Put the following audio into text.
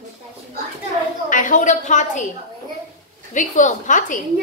I hold a party. Vic Phương, party.